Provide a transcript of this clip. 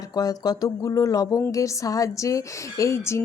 কতকগুলো লবঙ্গের সাহায্যে এই।